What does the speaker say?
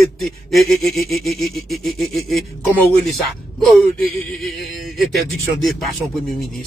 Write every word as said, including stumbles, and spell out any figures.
E, e, e, e, e, e, e, e, e, e, comment vous ça? Interdiction de départ son premier ministre.